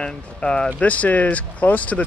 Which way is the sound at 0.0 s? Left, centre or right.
Centre.